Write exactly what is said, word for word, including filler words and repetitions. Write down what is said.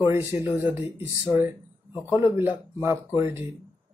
কৰিছিলোঁ যদি ঈশ্বৰে সকলোবিলাক মাফ কৰি দি।